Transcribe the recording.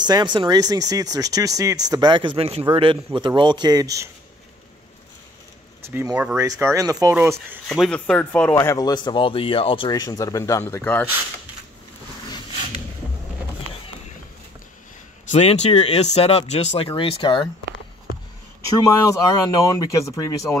Salmson racing seats. There's two seats. The back has been converted with a roll cage to be more of a race car. In the photos, I believe the third photo, I have a list of all the alterations that have been done to the car. So the interior is set up just like a race car. True miles are unknown because the previous owner